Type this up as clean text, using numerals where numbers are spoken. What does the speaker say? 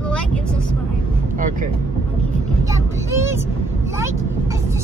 Like and subscribe. Okay. Yeah, please like and.